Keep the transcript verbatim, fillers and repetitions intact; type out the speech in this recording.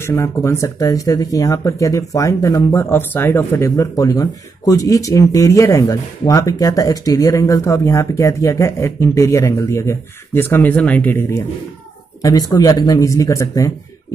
Question आपको बन सकता है। जैसे देखिए यहाँ पर क्या दिया, find the number of side of a regular polygon whose each interior angle. वहां पे क्या था, एक्सटीरियर एंगल था, अब यहाँ पे क्या दिया गया, इंटीरियर एंगल दिया गया, जिसका मेजर नब्बे डिग्री है। अब इसको भी आप एकदम इजीली कर सकते हैं।